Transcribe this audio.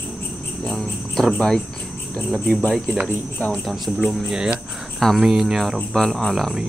yang terbaik dan lebih baik dari tahun-tahun sebelumnya ya. Amin ya rabbal alamin.